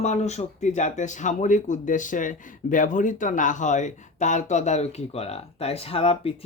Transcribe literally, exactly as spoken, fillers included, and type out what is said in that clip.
পরমাণু শক্তি যাতে সামরিক উদ্দেশ্যে ব্যবহৃত না হয় তার তদারকি করা। তাই সারা পৃথিবী।